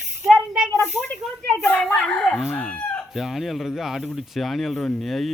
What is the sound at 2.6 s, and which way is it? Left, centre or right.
Chicken, left.